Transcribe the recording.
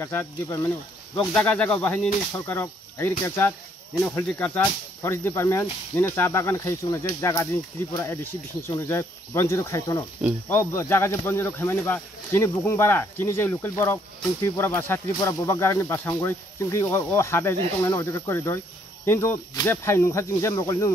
Department bok jaga jaga bahini ni sarkar agriculture nini horticulture forest department nini চা বাগান খাই চুনো যে জায়গা দিন ত্রিপুরা এডিসি বিসিং চুনো যে বঞ্চিত খাইতনো ও জায়গা যে বঞ্চিত খাইমানি বা চিনি বুকুং বারা চিনি যে লোকেল বরক চিনি ত্রিপুরা বাসা ত্রিপুরা বোবাগারনি বাসাঙ্গই চিনি ও হাদাই जों তংনানি অধিকার করে দই কিন্তু যে ফাই নুখা जों যে মকল।